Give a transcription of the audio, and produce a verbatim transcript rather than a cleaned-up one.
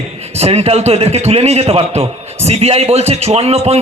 Central তো এদেরকে তুলে নিয়ে যেতে পারতো। সিবিআই বলছে চুয়ান্ন।